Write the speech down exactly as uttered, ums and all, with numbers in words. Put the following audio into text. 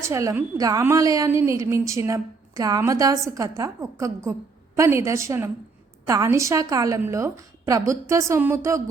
చలం రామాలయాన్ని నిర్మించిన రామదాసు కథ ఒక గొప్ప నిదర్శనం. తానీషా కాలంలో ప్రభుత్వ సొమ్ముతో.